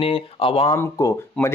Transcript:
ने अवाम को।